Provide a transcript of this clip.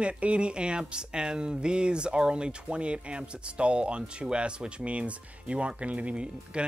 At 80 amps, and these are only 28 amps at stall on 2S, which means you aren't gonna